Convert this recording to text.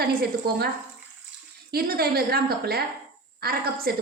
தண்ணி சேர்த்துக்கோங்க. 250 கிராம் கப்பில் அரை கப் சேர்த்து.